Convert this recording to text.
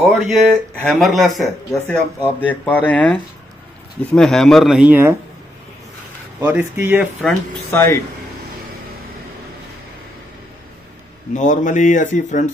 और ये हैमरलेस है, जैसे आप देख पा रहे हैं इसमें हैमर नहीं है। और इसकी ये front side normally ऐसी फ्रंट